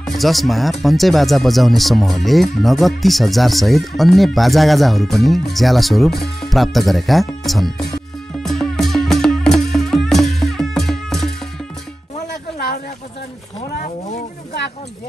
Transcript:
जसमा पञ्चै बाजा बजाउने समूहले नगद 30,000 सहित अन्य बाजागाजाहरू पनि ज्याला स्वरूप प्राप्त गरेका छन्।